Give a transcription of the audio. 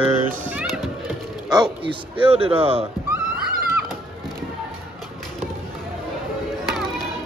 Oh, you spilled it all.